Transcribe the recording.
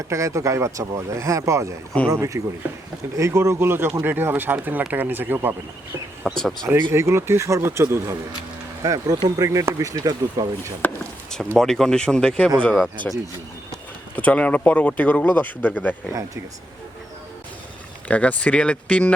টাকায় তো গাই বাচ্চা পাওয়া যায়, হ্যাঁ পাওয়া যায়, আমরাও বিক্রি করি। কিন্তু এই গরুগুলো যখন রেডি হবে 3.5 লাখ টাকার নিচে কেউ পাবে না। আচ্ছা আচ্ছা। আর এইগুলোর থেকে সর্বোচ্চ দুধ হবে। হ্যাঁ, প্রথম প্রেগনেন্টে 20 লিটার দুধ পাবে ইনশাল্লাহ। আচ্ছা, বডি কন্ডিশন দেখে বোঝা যাচ্ছে। জি জি জি। তো চলেন আমরা পরবর্তী গরুগুলো দর্শকদেরকে দেখাই। হ্যাঁ ঠিক আছে। কাকা, সিরিয়ালের 3।